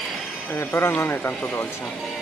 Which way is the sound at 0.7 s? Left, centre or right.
Left.